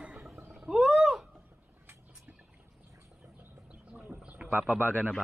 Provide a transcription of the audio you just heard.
Woo! Papabaga na ba?